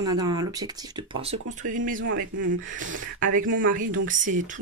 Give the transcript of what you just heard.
On a dans l'objectif de pouvoir se construire une maison avec mon mari, donc c'est tout.